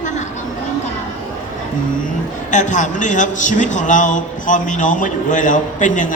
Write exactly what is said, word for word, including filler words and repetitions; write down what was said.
มาหาเรามาเล่นกับเรา อืมแอบถามนิดนึงครับ ชีวิตของเราพอมีน้องมาอยู่ด้วยแล้วเป็นยังไง